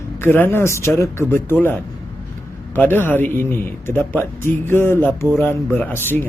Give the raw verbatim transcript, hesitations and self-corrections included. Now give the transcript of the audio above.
Kerana secara kebetulan pada hari ini terdapat tiga laporan berasingan.